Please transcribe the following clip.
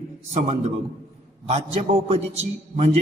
संबंध बघू. भाज्य बहुपदीची म्हणजे.